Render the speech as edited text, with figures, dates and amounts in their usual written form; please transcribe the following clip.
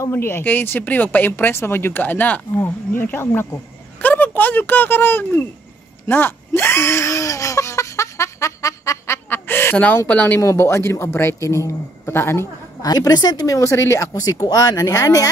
Man di ay. Kay siyempre magpa-impress pa magyud ka ana. Oh, niya sa nako. Karang magkuan jud ka karang na. Sa naong pa lang nimo mabawaan jud mo bright kini. Pataan ni. I-present mo imong sarili, ako si Kuan, ani ani.